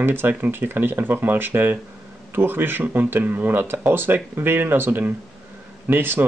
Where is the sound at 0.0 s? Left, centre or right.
Right.